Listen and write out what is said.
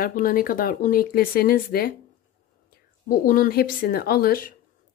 Buna ne kadar un ekleseniz de bu unun hepsini alır.